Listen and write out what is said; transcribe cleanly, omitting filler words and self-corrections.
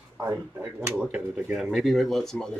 I gotta look at it again. Maybe I let some other.